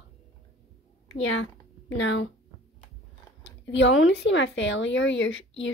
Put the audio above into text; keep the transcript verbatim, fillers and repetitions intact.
Yeah, no. If y'all want to see my failure, you you.